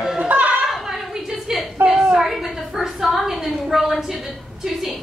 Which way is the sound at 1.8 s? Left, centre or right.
Right.